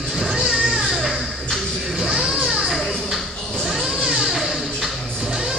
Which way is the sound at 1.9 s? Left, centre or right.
Centre.